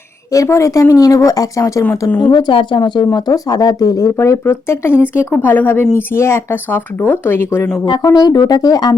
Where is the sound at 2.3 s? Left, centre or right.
Left.